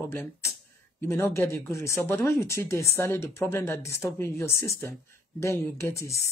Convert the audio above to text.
Problem, you may not get a good result. But when you treat exactly the problem that disturbing your system, then you get it.